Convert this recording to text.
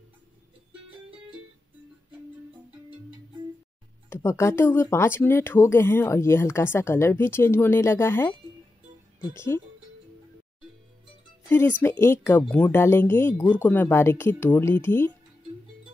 तो पकाते हुए 5 मिनट हो गए हैं और ये हल्का सा कलर भी चेंज होने लगा है, देखिए। फिर इसमें 1 कप गुड़ डालेंगे। गुड़ को मैं बारीकी तोड़ ली थी।